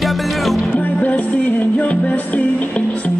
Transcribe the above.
My bestie and your bestie.